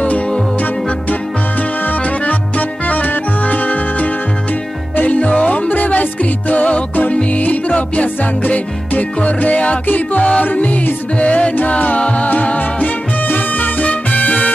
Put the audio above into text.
El nombre va escrito con mi propia sangre que corre aquí por mis venas.